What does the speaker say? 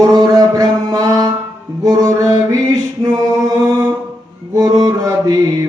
गुरुर्ब्रह्मा गुरुर्विष्णु गुरुर्देव.